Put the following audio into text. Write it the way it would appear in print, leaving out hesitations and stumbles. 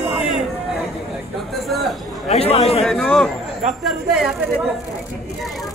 Doctor उदय यहाँ पे देखो।